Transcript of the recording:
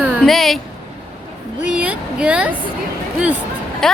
Ne? Bıyık, göz, üst.